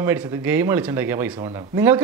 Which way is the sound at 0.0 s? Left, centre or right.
Centre.